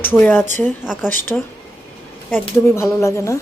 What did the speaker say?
হয়ে আছে আকাশটা, একদমই ভালো লাগে না।